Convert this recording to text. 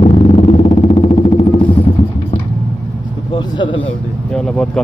इसको तो और ज़्यादा लाउड है। ये वाला बहुत।